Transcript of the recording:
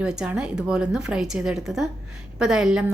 വെച്ചാണ് ഇതുപോലൊന്ന് ഫ്രൈ ചെയ്തെടുത്തത്. ഇപ്പോൾ ഇതെല്ലാം.